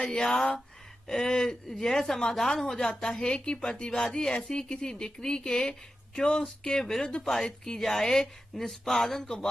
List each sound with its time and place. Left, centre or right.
0.0 s a woman's voice: centre